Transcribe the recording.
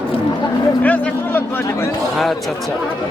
আচ্ছা আচ্ছা।